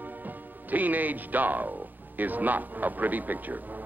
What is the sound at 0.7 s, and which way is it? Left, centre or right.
A man's voice, right.